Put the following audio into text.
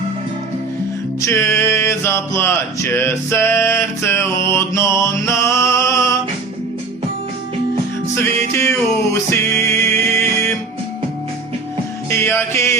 Чи заплаче серце одно на світі усім, як і